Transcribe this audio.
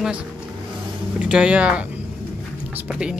Mas, budidaya seperti ini.